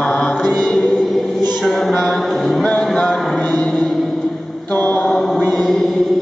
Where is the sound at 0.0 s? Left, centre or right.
Centre.